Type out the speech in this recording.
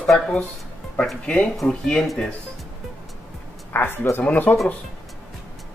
Tacos para que queden crujientes. Así lo hacemos nosotros.